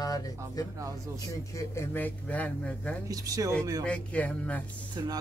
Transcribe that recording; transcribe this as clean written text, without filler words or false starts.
Ettim. Allah razı olsun. Çünkü emek vermeden hiçbir şey olmuyor. Ekmek yenmez. Tırnak.